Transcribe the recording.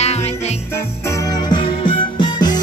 Down, I think.